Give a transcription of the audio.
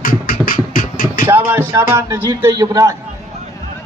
शाबाश शाबाश नजीब ते युवराज।